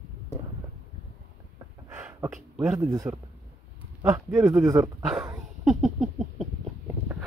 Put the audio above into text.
Okay, where's the dessert? Ah, there is the dessert.